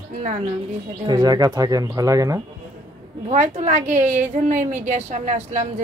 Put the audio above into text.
না না, বিয়ে শাদী হয়নি। তো জায়গা থাকেন, ভয় লাগে না? ভয় তো লাগে, এই জন্য এই মিডিয়ার সামনে আসলাম যে।